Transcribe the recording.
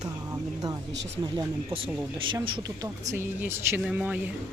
Так, далі. Зараз ми глянемо по солодощам, що тут акції є чи немає.